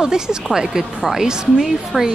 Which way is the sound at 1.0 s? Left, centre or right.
Centre.